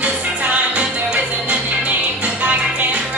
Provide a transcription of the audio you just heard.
This time, and there isn't any name that I can.